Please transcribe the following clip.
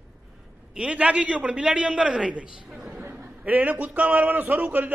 એ જાગી ગયો પણ બિલાડી અંદર જ રહી ગઈ છે. એટલે એને કૂદકા મારવાનો શરૂ કરી.